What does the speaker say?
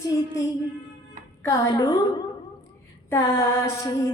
যেতে কালো তা সে।